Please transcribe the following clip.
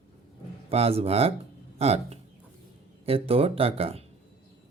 5 ভাগ 8 এত টাকা।